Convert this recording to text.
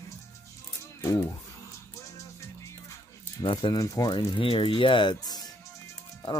Ooh. Nothing important here yet. I don't